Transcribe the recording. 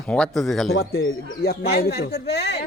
হবাতে খালি। হবাতে ইয়াত মাই তো।